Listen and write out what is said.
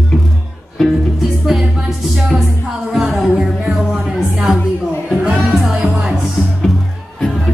We just played a bunch of shows in Colorado where marijuana is now legal. And let me tell you what.